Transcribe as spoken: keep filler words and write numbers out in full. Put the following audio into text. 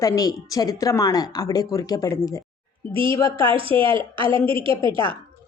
തന്നെ ചരിത്രമാണ് അവിടെ കുറിക്കപ്പെടുന്നത്. ദീപക്കാഴ്ചയാൽ അലങ്കരിക്കപ്പെട്ട.